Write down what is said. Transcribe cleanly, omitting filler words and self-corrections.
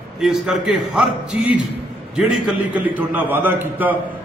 اس کر کے ہر چیز جیہڑی کلی کلی تہاڈے نال وعدہ کیتا۔